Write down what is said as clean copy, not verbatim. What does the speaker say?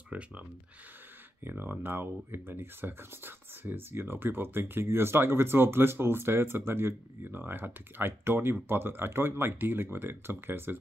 Krishna. And, you know, now in many circumstances, you know, people thinking you're starting off with so blissful states, and then you know, I don't even bother, I don't even like dealing with it in some cases.